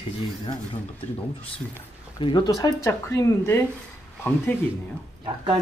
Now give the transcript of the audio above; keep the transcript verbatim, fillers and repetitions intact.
재질이나 이런 것들이 너무 좋습니다. 그리고 이것도 살짝 크림인데 광택이 있네요. 약간.